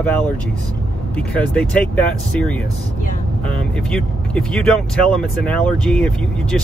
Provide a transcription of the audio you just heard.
Allergies, because they take that serious. Yeah. If you don't tell them it's an allergy, if you just